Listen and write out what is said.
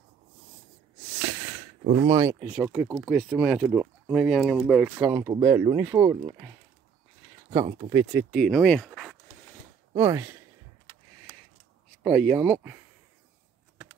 Ormai so che con questo metodo mi viene un bel campo bello uniforme. Campo pezzettino, via. Vai. Spaiamo.